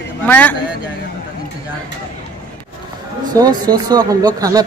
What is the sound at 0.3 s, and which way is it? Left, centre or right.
Speech, centre.